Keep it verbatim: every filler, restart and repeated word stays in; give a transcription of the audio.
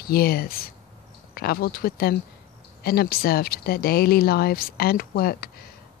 Years, traveled with them, and observed their daily lives and work.